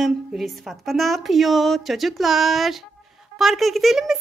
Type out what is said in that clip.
Hulusi Fatma ne yapıyor? Çocuklar. Parka gidelim mi?